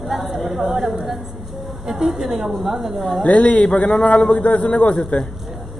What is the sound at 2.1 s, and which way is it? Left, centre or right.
Speech, centre.